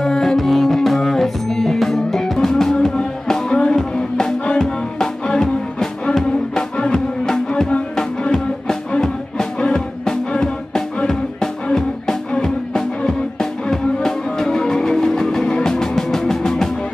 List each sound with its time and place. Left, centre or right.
0.0 s music: centre